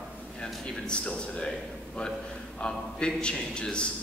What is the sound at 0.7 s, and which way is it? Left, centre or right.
A man's voice, centre.